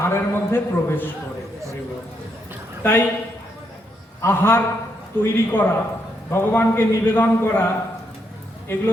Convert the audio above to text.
আহারের মধ্যে প্রবেশ করে। তাই আহার তৈরি করা, ভগবানকে নিবেদন করা, এগুলো।